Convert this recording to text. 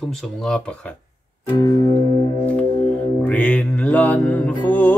351. Greenland.